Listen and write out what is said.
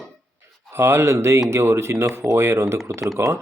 ஹால்லேருந்து இங்கே ஒரு சின்ன ஃபோயர் வந்து கொடுத்துருக்கோம்.